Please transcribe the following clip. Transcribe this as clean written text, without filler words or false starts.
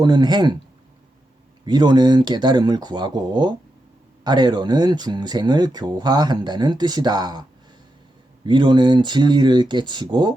행, 위로는 깨달음을 구하고 아래로는 중생을 교화한다는 뜻이다. 위로는 진리를 깨치고.